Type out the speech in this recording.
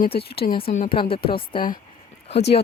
Te ćwiczenia są naprawdę proste. Chodzi o